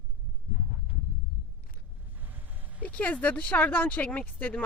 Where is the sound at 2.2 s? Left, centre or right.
Right.